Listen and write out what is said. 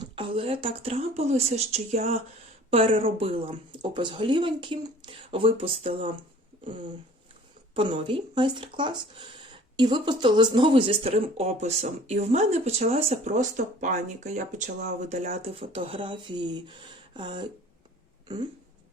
Але так трапилося, що я переробила опис голівоньки, випустила по новій майстер-клас і випустила знову зі старим описом. І в мене почалася просто паніка. Я почала видаляти фотографії.